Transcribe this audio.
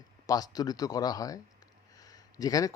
পাস্তুরিত করা হয়, যেখানে।